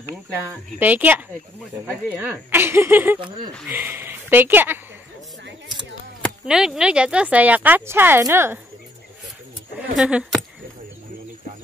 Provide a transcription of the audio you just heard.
Té kia. Té kia. Nước chả tôi sợ giặc cá cha nữa.